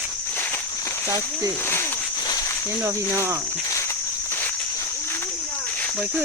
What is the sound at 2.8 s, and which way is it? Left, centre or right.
Speech, right.